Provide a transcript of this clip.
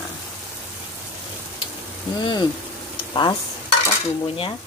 Pas bumbunya.